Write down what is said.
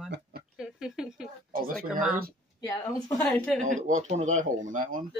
Like Oh, this one her mom. yours? Yeah, that one's mine. Oh, which one was I holding? That one?